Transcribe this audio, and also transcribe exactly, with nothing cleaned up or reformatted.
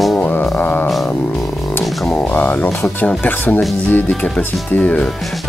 À, comment, à l'entretien personnalisé des capacités.